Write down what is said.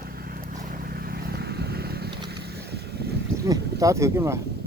นี่ตาถือขึ้นมา